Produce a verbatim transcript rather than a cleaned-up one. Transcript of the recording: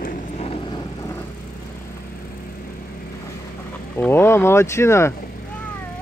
О, молодчина!